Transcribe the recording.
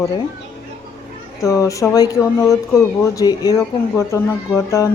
তো সবাইকে অনুরোধ করব যে এরকম ঘটনা ঘটানো।